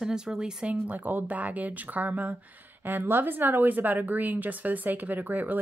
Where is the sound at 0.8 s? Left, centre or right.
Right.